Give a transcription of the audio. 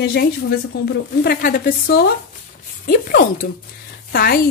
Gente, vou ver se eu compro um pra cada pessoa e pronto, tá? E